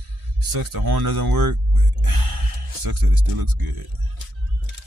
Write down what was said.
Sucks the horn doesn't work, but sucks that it still looks good.